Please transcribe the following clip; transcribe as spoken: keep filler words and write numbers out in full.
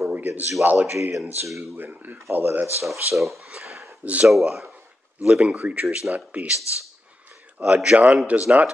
Where we get zoology and zoo and all of that stuff. So zoa, living creatures, not beasts. Uh, John does not